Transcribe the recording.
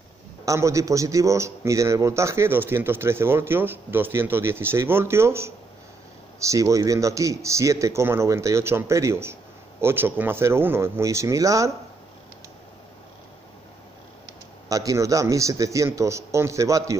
Ambos dispositivos miden el voltaje 213 voltios, 216 voltios. Si voy viendo aquí 7,98 amperios, 8,01 es muy similar. Aquí nos da 1711 vatios.